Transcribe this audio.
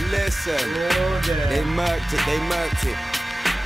Listen. They murked it, they murked it.